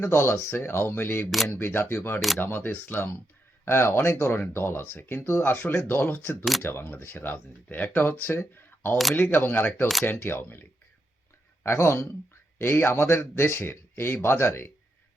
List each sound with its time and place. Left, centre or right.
0.0 s speech: left
1.3 s speech: centre
1.5 s speech: left